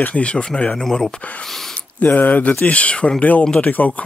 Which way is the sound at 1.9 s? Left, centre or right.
Left.